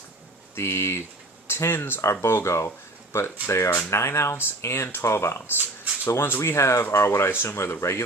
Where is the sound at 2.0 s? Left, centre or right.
Left.